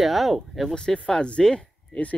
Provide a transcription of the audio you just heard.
Ideal é você fazer esse